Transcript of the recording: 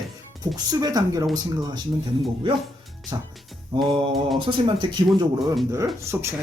복습의 단계라고 생각하시면 되는 거고요. 자, 선생님한테 기본적으로 여러분들 수업 시간에.